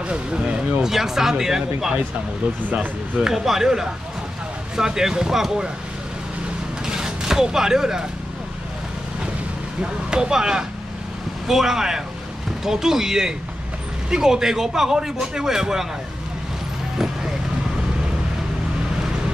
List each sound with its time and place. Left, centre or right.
0.1 s a sound: right
0.8 s a man's voice: centre
3.2 s a man's voice: centre
6.9 s vehicle: centre
10.1 s a man's voice: centre